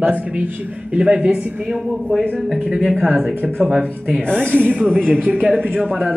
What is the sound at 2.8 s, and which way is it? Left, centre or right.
Speech, centre.